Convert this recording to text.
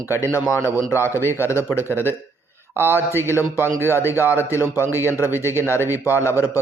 கடினமான ஒன்றாகவே கருதப்படுகிறது. ஆட்சியிலும் பங்கு, அதிகாரத்திலும் பங்கு என்ற விஜயின் அறிவிப்பால் அவர்.